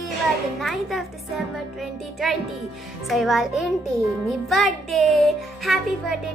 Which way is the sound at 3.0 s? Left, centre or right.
Centre.